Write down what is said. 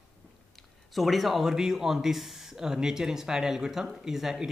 So what is the overview on this nature inspired algorithm is that it